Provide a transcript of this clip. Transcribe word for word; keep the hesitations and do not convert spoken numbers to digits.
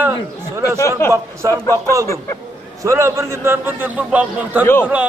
Söyle sen bak, sen bakkaldın. Söyle bir günden bir gün bir bak Yok.